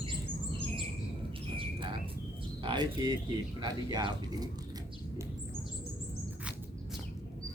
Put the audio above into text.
หาวิธีจีบนาฬิยาวทีนี้